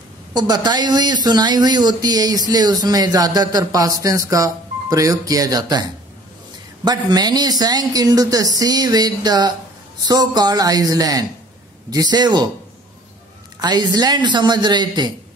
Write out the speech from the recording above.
वो बताई हुई, सुनाई हुई होती है, इसलिए उसमें ज्यादातर पास्ट टेंस का प्रयोग किया जाता है। But many sank into the sea with the so called island, जिसे वो आइसलैंड समझ रहे थे।